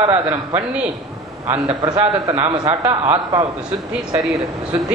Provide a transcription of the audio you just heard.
பண்ணி அந்த பிரசாதத்தை நாம சாப்பிட்டா ஆத்மாவுக்கு சுத்தி, சரீரத்துக்கு சுத்தி.